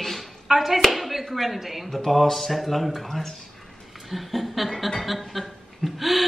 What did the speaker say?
I taste a little bit of grenadine. The bar's set low, guys.